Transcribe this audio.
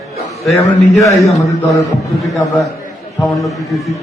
তাই আমরা নিজেরাই আমাদের দলের পক্ষ থেকে আমরা সামান্য কিছু।